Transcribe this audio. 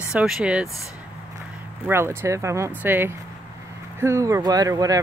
Associate's relative, I won't say who or what.